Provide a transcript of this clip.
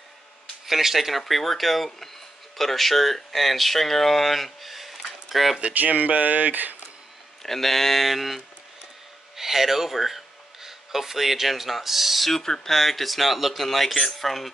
Finished taking our pre-workout, put our shirt and stringer on, grab the gym bag, and then head over. Hopefully the gym's not super packed. It's not looking like it from